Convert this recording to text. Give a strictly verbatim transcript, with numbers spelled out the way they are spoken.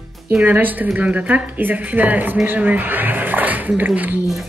I na razie to wygląda tak i za chwilę zmierzymy drugi.